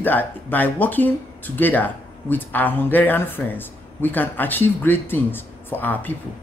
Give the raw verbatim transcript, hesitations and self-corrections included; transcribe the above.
That by working together with our Hungarian friends, we can achieve great things for our people.